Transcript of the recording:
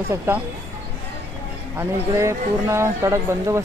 शकता. आणि इकडे पूर्ण कडक बंदोबस्त.